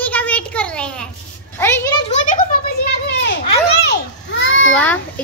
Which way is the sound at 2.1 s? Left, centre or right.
Left.